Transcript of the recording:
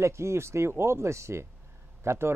Киевской области, которая